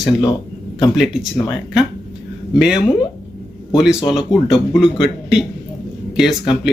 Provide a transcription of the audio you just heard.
స్టేషన్లో కంప్లైంట్ ఇచ్చింది మా యొక్క. మేము పోలీసు వాళ్ళకు డబ్బులు కట్టి కేసు.